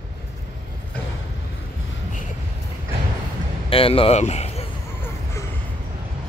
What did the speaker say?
And